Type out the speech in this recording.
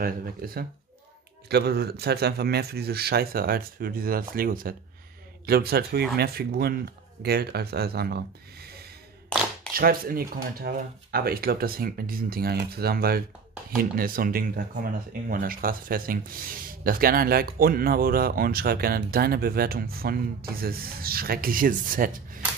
Scheiße weg ist er. Ich glaube, du zahlst einfach mehr für diese Scheiße als für dieses Lego-Set. Ich glaube, du zahlst wirklich mehr Figurengeld als alles andere. Schreib's in die Kommentare, aber ich glaube, das hängt mit diesen Dingern hier zusammen, weil hinten ist so ein Ding, da kann man das irgendwo an der Straße festhängen. Lass gerne ein Like und ein Abo da und schreib gerne deine Bewertung von dieses schrecklichen Set.